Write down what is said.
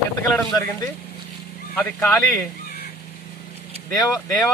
ఎత్తుకెళ్ళడం జరిగింది. అది ఖాళీ. దేవ.